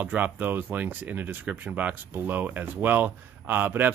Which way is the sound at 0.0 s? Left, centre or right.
Right.